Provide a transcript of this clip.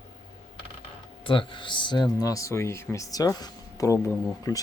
Так, все на своїх місцях. Пробуємо включити.